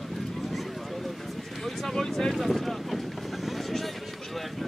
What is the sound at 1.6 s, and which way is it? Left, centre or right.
Boat, centre.